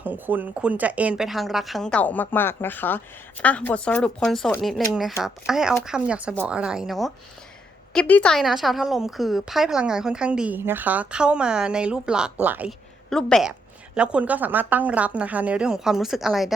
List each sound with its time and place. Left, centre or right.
0.0 s a woman's voice: centre